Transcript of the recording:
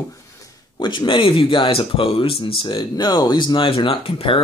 which many of you guys opposed and said, no, these knives are not comparable.